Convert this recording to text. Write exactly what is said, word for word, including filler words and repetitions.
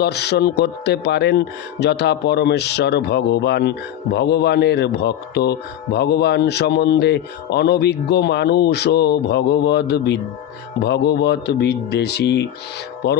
দর্শন করতে পারেন, যথা পরমেশ্বর ভগবান, ভগবানের ভক্ত, ভগবান সম্বন্ধে অনভিজ্ঞ মানুষ ও ভগবত ভগবত বিদ্বেষী। পর।